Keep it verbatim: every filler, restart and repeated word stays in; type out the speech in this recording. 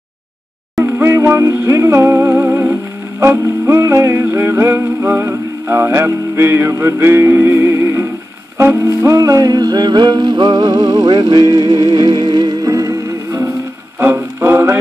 Everyone's in love. Up a lazy river, how happy you could be. Up a lazy river with me. Up a